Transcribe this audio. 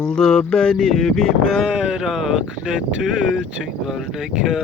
Aldı beni bir merak, ne tütün var ne.